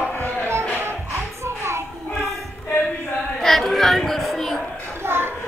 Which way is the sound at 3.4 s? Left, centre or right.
Centre.